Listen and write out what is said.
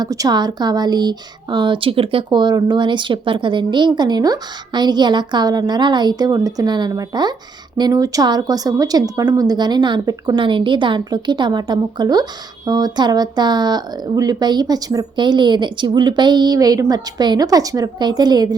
నాకు చారు కావాలి, చిక్కుడుకాయ కూర వండు అనేసి చెప్పారు కదండి. ఇంకా నేను ఆయనకి ఎలా కావాలన్నారో అలా అయితే వండుతున్నాను అనమాట. నేను చారు కోసము చింతపండు ముందుగానే నానబెట్టుకున్నానండి. దాంట్లోకి టమాటా ముక్కలు, తర్వాత ఉల్లిపాయ, పచ్చిమిరపకాయ లేదు, ఉల్లిపాయ వేయడం మర్చిపోయాను, పచ్చిమిరపకాయ అయితే లేదు.